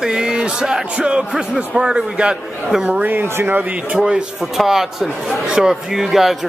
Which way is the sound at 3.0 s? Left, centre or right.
Right.